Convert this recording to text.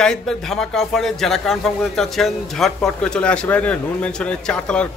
জাহিদ ভাই ধামাকা অফারে যারা কনফার্ম করতে চাচ্ছেন ঝটপট করে চলে আসবেন নূর ম্যানশনের চারতলার।